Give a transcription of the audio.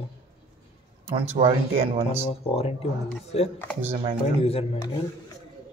One's warranty and one's One was warranty, one is user manual. User manual.